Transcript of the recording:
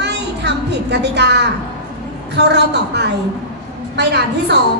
ไม่ทำผิดกติกา เข้ารอบต่อไป ไปด่านที่2